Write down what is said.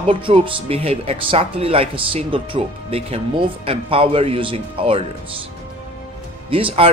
Double troops behave exactly like a single troop. They can move and power using orders. These are